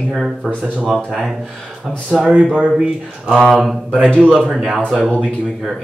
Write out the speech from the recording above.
Her for such a long time. I'm sorry, Barbie. But I do love her now, so I will be giving her